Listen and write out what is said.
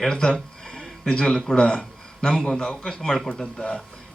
ಹೇಳ್ತಾ, ನಿಜವಾಗ್ಲೂ ಕೂಡ ನಮಗೊಂದು ಅವಕಾಶ ಮಾಡಿಕೊಟ್ಟಂಥ.